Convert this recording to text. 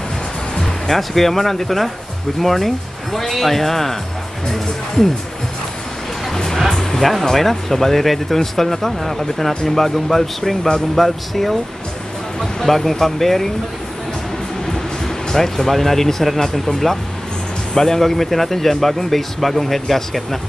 Ayan, si Kuya Man nandito na. Good morning. Good morning. Ayan. Ayan, okay na. So, bali ready to install na to. Nakakabit na natin yung bagong valve spring, bagong valve seal, bagong cam bearing. Right, so bali nalinis na rin natin tong block. Bali ang gagamitin natin dyan, bagong base, bagong head gasket na.